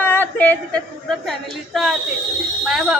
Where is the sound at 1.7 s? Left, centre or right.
Centre.